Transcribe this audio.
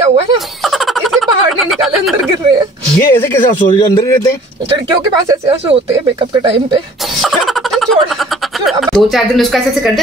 हुआ है ना, इसलिए बाहर नहीं निकाले, अंदर गिर रहे हैं। ये ऐसे कैसे आंसू जो अंदर ही रहते हैं? लड़कियों के पास ऐसे आंसू होते हैं मेकअप के टाइम पे। चल छोड़ छोड़ अब। 2-4 दिन उसको ऐसे ऐसे कर दे।